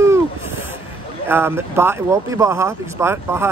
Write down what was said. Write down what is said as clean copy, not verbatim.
It won't be Baja because Baja